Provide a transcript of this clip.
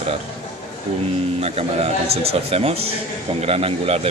Una cámara con sensor CMOS con gran angular de